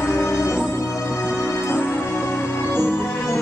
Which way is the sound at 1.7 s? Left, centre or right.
Left.